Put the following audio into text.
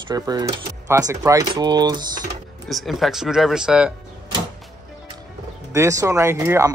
Strippers, plastic pry tools, this impact screwdriver set. This one right here, I'm